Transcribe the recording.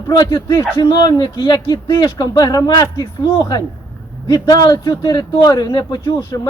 Проти тих чиновників, які тишком без громадських слухань віддали цю територію, не почувши.